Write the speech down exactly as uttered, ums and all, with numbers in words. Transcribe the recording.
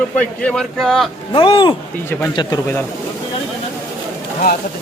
रुपये के मार्का. नऊ. तीनशे पंच्याहत्तर रुपये झाला.